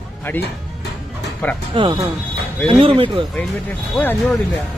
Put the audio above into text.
അടി ഇപ്പുറം. 500 metre. Railway station. 500 ഇല്ല.